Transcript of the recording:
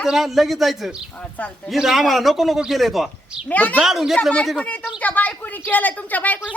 ना लगेच जायचं. हा, चालतंय. इथं आम्हाला नको नको केलंय तो. बरं, मी नाही, जाडून घेतलं म्हणजे तुमच्या बायकोनी केलंय, तुमच्या बायकोनी.